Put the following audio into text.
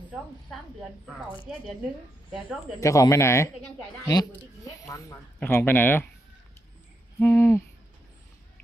2-3 เดือนต่อเสียเดือนนึงแต่2 เดือน เจ้าของไปไหน ก็ยังจ่ายได้อยู่ที่กินเนี่ย มัน เจ้าของไปไหนแล้ว